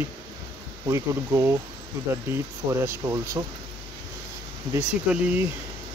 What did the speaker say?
We could go to the deep forest also. Basically,